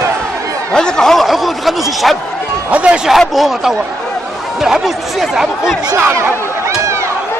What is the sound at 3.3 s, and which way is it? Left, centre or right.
Speech, centre.